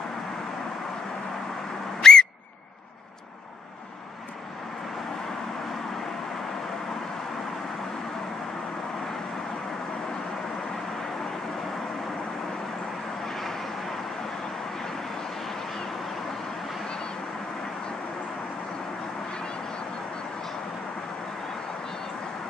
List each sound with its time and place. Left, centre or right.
2.0 s whistle: left
13.2 s vehicle: centre
15.4 s a sound: centre